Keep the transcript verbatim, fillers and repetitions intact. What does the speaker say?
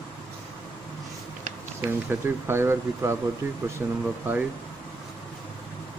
Synthetic fibre की property, question number five.